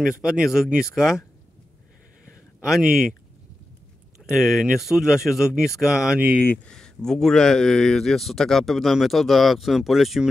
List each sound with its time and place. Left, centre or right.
0.2 s speech: centre
2.6 s speech: centre
4.3 s speech: centre
6.4 s speech: left
6.7 s speech: centre